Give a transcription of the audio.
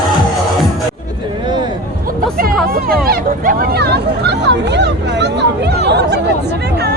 버스 갔어. 너 때문이야. 집에 가.